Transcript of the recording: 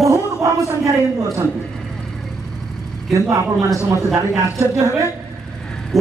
ବହୁତ କମ ସଂଖ୍ୟାରେ ହିନ୍ଦୁ ଅଛନ୍ତି। କିନ୍ତୁ ଆପଣମାନେ ସମସ୍ତେ ଜାଣିକି ଆଶ୍ଚର୍ଯ୍ୟ ହେବେ।